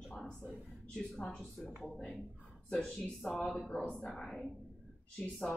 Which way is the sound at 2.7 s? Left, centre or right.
Centre.